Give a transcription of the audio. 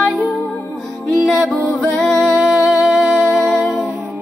Небове.